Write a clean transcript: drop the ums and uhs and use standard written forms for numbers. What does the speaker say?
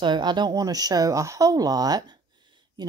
So I don't want to show a whole lot.